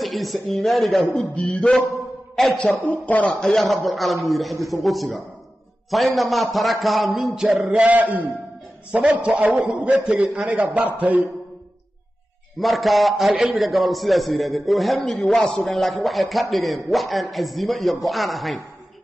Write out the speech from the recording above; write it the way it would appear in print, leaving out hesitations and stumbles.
Ciise iimaanigaah u diido ajar u qora ayaa rabbulcaalamiin yidhi xadiisulqudsiga. Fa innamaa tarakahaa min jaraa'i, sababtoo ah wuxuu uga tegey aniga dartay. Marka ahlucilmiga gobol sidaasay yidhahdeen oo hamigii waa sugeen, laakiin waxay ka dhigeen wax aan casiimo iyo go'aan ahayn.